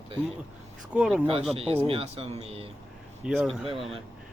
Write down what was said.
Скоро можна Каші і з м'ясом, і з підливами.